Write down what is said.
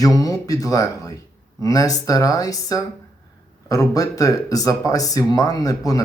Йому підлеглий. Не старайся робити запасів манни понад.